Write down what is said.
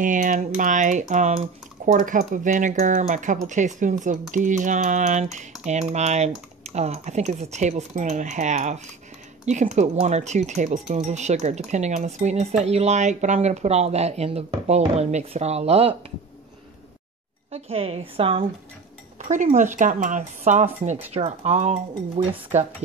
And my quarter cup of vinegar, my couple tablespoons of Dijon, and my, I think it's a tablespoon and a half. You can put 1 or 2 tablespoons of sugar depending on the sweetness that you like, but I'm going to put all that in the bowl and mix it all up. Okay, so I'm pretty much got my sauce mixture all whisked up.